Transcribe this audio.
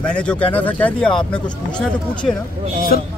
मैंने जो कहना था कह दिया, आपने कुछ पूछना है तो पूछिए ना। सर।